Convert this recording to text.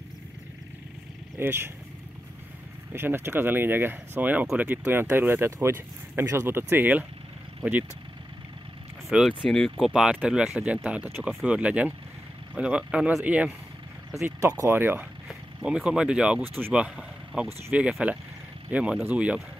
És ennek csak az a lényege. Szóval én nem akarok itt olyan területet, hogy nem is az volt a cél, hogy itt földszínű, kopár terület legyen, tehát csak a föld legyen, hanem az ilyen, az így takarja. Amikor majd ugye augusztus vége fele jön majd az újabb.